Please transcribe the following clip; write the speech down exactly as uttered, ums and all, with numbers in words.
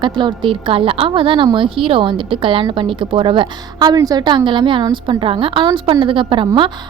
பக்கத்தில் ஒருத்தி இருக்காள்ல, அவள் தான் நம்ம ஹீரோ வந்துட்டு கல்யாணம் பண்ணிக்க போகிறவ அப்படின்னு சொல்லிட்டு அங்கே எல்லாமே அனௌன்ஸ் பண்ணுறாங்க. அனௌன்ஸ் பண்ணதுக்கப்புறமா.